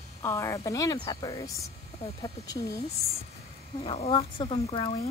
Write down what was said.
Our banana peppers, or pepperoncinis. We got lots of them growing.